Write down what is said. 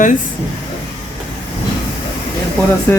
এরপর আছে।